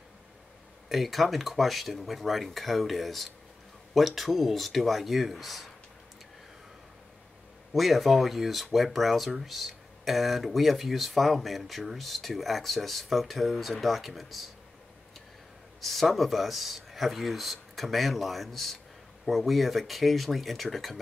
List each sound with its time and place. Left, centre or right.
0.8 s speech: centre
7.7 s speech: centre
15.8 s speech: centre